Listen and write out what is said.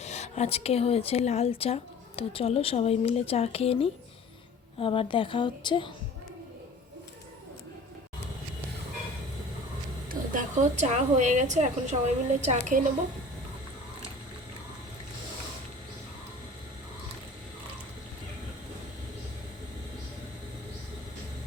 আজকে হয়েছে লাল চা। তো চলো সবাই মিলে চা খেয়ে নিই, আবার দেখা হচ্ছে। তো দেখো চা হয়ে গেছে, এখন সবাই মিলে চা খেয়ে নেব।